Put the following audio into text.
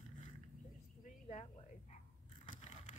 There's three that way.